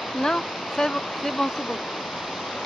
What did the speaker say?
Non, c'est bon, c'est bon, c'est bon.